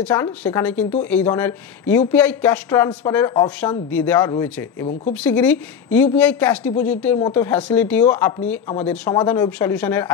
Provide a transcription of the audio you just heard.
চান, সেখানে কিন্তু এই ধরনের ইউপিআই ক্যাশ ট্রান্সফারের অপশান দিয়ে দেওয়া রয়েছে এবং খুব শিগগিরই ইউপিআই ক্যাশ ডিপোজিটের মতো ফ্যাসিলিটিও আপনি আমাদের সমাধান ওয়েব সলিউশনের।